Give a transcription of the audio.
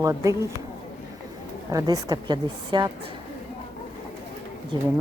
Молодий, редиска 50, 90.